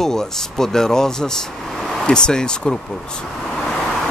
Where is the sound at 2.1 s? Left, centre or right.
Centre.